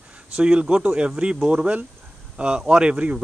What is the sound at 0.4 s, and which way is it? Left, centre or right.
Speech, right.